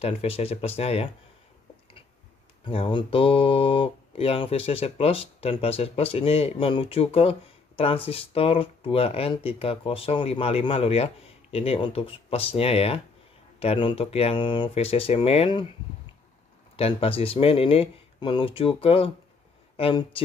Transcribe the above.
Dan VCC plusnya ya. Nah, untuk yang VCC plus dan basis plus ini menuju ke transistor 2N3055 lur ya. Ini untuk plusnya ya. Dan untuk yang VCC min dan basis min ini menuju ke MJ.